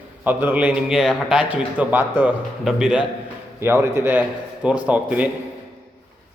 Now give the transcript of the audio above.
ಅದರಲ್ಲಿ ನಿಮಗೆ attach with Baat ಟಬ್ಬಿದೆ. ಯಾವ ರೀತಿ ಇದೆ ತೋರಿಸ್ತಾ ಹೋಗ್ತೀನಿ.